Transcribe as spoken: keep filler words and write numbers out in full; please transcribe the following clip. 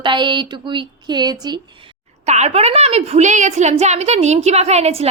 তাই এইটুকুই খেয়েছি। তারপরে না আমি ভুলেই গেছিলাম যে আমি তো নিমকি মাখা এনেছিলাম।